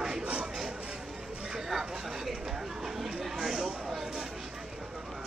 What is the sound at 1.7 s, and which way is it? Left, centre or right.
Speech, centre.